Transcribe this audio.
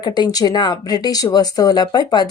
ప్రకటించిన బ్రిటిష్ వస్తువులపై 10.